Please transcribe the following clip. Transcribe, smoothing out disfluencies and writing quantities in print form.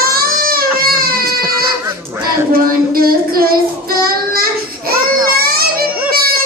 Around. I wonder crystal light.